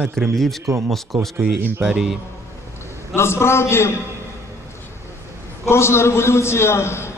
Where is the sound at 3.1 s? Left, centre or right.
Left.